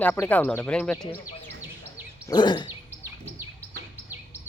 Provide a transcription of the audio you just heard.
આપણે કામ નડે, ભલે બેઠી.